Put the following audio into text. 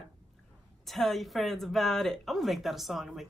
Tell your friends about it. I'm gonna make that a song and make